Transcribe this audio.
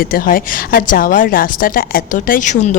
যেতে হয়। আর যাওয়ার রাস্তাটা এতটাই সুন্দর।